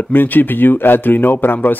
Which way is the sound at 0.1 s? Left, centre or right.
Left.